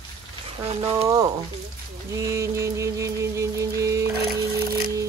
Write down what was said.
No. Jin.